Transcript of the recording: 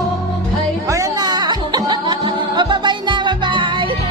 O, yan na. Oh, bye-bye na, bye-bye.